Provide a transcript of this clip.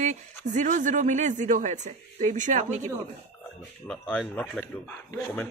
0 0 মিলে 0 হয়েছে, তো এই বিষয়ে আপনি কি বলবেন? I not like to comment.